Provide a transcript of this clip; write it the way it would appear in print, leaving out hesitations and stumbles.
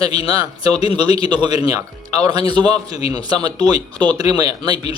Війна – це один великий договірняк. А організував цю війну саме той, хто отримає найбільшу.